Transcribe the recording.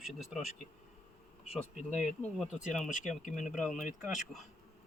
Ще десь трошки щось підлеють. Ну, от оці рамочки, які ми не брали на відкачку.